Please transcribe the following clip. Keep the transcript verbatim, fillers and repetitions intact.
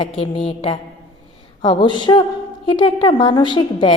থাকে মেয়েটা। অবশ্য এটা একটা মানসিক।